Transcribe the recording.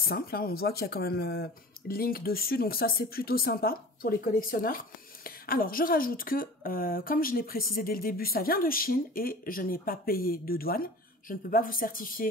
Simple, hein, on voit qu'il y a quand même Link dessus, donc ça c'est plutôt sympa pour les collectionneurs. Alors je rajoute que, comme je l'ai précisé dès le début, ça vient de Chine et je n'ai pas payé de douane. Je ne peux pas vous certifier.